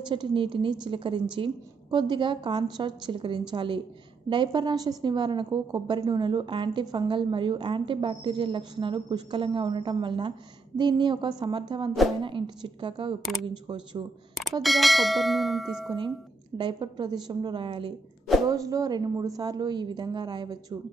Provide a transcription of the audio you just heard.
వెచ్చటి నీటిని చిలకరించి కొద్దిగా కార్న్స్టార్చ్ చిలకరించాలి. Diaper rashes నివారణకు కొబ్బరి నూనెలు యాంటీ ఫంగల్ మరియు యాంటీ బ్యాక్టీరియల్ లక్షణాలు పుష్కలంగా ఉండటం వలన దీన్ని ఒక సమర్థవంతమైన ఇంటి చిట్కాగా ఉపయోగించుకోవచ్చు. కొద్దిగా కొబ్బరి నూనెను తీసుకొని డైపర్ ప్రదేశంలో రాయాలి. రోజులో 2-3 సార్లు ఈ విధంగా రాయవచ్చు.